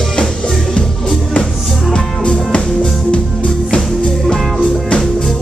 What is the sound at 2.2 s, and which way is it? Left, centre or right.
Music, left.